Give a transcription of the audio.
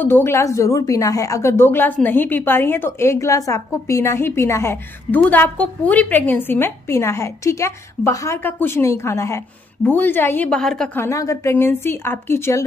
2 glass जरूर पीना है। अगर 2 ग्लास नहीं पी पा रही हैं तो 1 ग्लास आपको पीना ही पीना है। दूध आपको पूरी प्रेगनेंसी में पीना है, ठीक है। बाहर का कुछ नहीं खाना है, भूल जाइए बाहर का खाना। अगर प्रेगनेंसी आपकी चल